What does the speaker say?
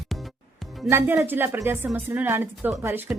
నంద్యాల జిల్లా ప్రజా సమస్యలను నాణ్యతతో పరిష్కరించారు.